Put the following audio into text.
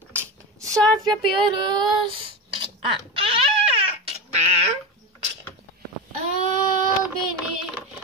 Surf yapıyoruz. Al beni.